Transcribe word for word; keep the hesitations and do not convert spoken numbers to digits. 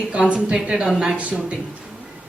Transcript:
Concentrated on Max shooting.